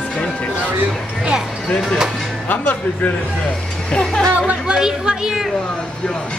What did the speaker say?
Vintage. How are you? Yeah. Vintage. I must be vintage then. What year? Young.